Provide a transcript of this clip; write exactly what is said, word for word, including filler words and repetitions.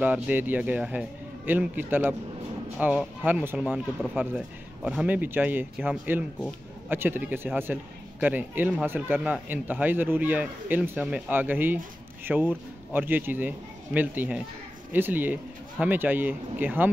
करार दे दिया गया है। इल्म की तलब हर मुसलमान के ऊपर फ़र्ज़ है और हमें भी चाहिए कि हम इल्म को अच्छे तरीके से हासिल करें। इल्म हासिल करना इंतहाई ज़रूरी है। इल्म से हमें आगही, शऊर और ये चीज़ें मिलती हैं। इसलिए हमें चाहिए कि हम।